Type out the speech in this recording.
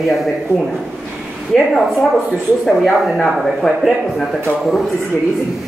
Milijarde kuna. Jedna od slabosti u sustavu javne nabave koja je prepoznata kao korupcijski rizik.